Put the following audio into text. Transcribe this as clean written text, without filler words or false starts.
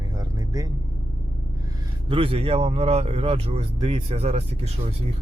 Гарний день. Друзі, я вам раджу, ось дивіться, я зараз тільки що ось їхав.